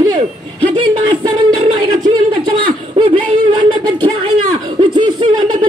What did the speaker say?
Hadien ba nga surrender noh ïa ka jingim ka jong nga, U Blei u wan ban pynkhiah ïa nga, U Jisu u wan ban